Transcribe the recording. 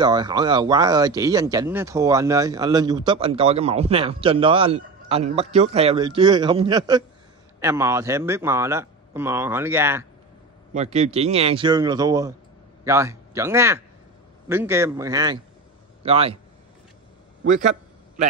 Rồi hỏi quá ơi chỉ anh chỉnh thua anh ơi, anh lên YouTube anh coi cái mẫu nào trên đó anh bắt chước theo đi chứ không nhớ. Em mò thì em biết mò đó, mò hỏi nó ra mà kêu chỉ ngang xương là thua. Rồi chuẩn ha, đứng kim 12. Rồi quý khách.